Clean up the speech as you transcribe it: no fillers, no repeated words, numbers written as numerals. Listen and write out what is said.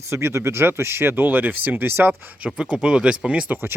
Собі до бюджету ще доларів 70, щоб ви купили десь по місту хоча.